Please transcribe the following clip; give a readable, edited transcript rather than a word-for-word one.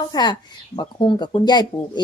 ค่ะ บักหุ่งกับคุณยายปลูกเ